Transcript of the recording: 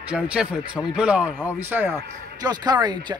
Joe Jefford, Tommy Bullard, Harvey Sayer, Josh Curry, Jack